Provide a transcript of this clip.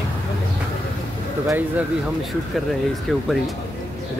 तो गाइस अभी हम शूट कर रहे हैं इसके ऊपर ही।